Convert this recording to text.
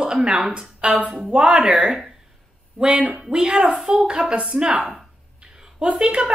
Amount of water when we had a full cup of snow? Well, think about